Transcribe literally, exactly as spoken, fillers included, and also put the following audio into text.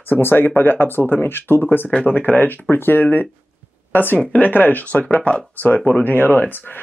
Você consegue pagar absolutamente tudo com esse cartão de crédito, porque ele, assim, ele é crédito, só que pré-pago. Você vai pôr o dinheiro antes.